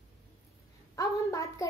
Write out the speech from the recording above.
अब हम बात